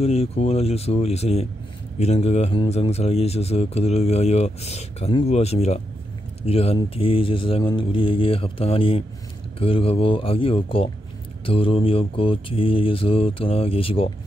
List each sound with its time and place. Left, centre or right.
0.0 s speech: left